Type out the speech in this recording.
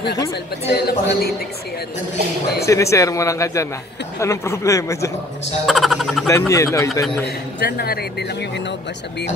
Nakasal, ba't sa'yo lang matitik si ano? Sinisermonan ka dyan ah. Anong problema dyan? Daniel, oy Daniel. Diyan naka-ready lang yung Innova, sabihin.